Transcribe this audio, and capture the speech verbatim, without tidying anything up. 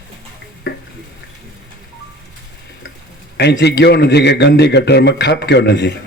અહીંથી ગયો નથી કે ગંદી ગટરમાં ખાબક્યો નથી.